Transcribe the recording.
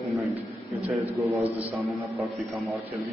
Ունենք, եթե այդ գովազդը սահմանափակվի կամ արգելվի։